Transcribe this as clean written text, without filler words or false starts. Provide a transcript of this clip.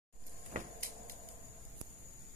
(no speech)